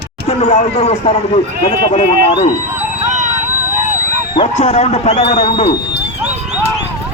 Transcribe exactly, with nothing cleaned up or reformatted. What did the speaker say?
సెకండ్లు యాభై స్థానానికి వెనుకబడి ఉన్నారు. వచ్చే రౌండ్ పదవ రౌండ్.